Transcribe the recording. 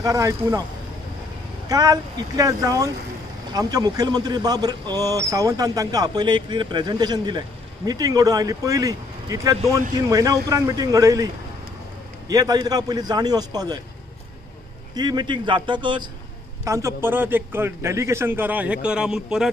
सरकारान आयकूना. काल इतलें जावन आमच्या मुखेलमंत्री बाब सावंतान तांकां आपयलें, एक प्रेजेंटेशन दिलें, मिटींग घडोवन हाडली. पयली इतल्या 2-3 म्हयन्या उपरांत मिटींग घडयली. हे ताजी ताका पयली जाणीव वचपा जाय. ती मिटींग जातकच तांचो परत एक डेलिगेशन करा, हें करा म्हूण परत.